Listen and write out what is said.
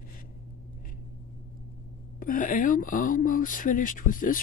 But I am almost finished with this.